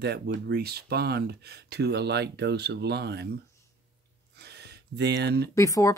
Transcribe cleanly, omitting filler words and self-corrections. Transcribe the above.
That would respond to a light dose of lime. Then before